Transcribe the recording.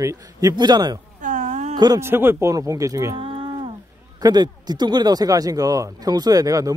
이쁘잖아요. 걸음 최고 예뻐, 오늘 본 게 중에. 근데 뒤뚱거리다고 생각하신 건 평소에 내가 너무.